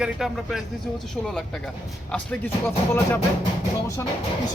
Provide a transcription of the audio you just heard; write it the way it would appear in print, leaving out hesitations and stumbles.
গাড়িটা আমরা প্রাইস দিচ্ছি হচ্ছে 16 লাখ টাকা। আসলে কিছু কথা বলা যাবে, সমস্যা নেই।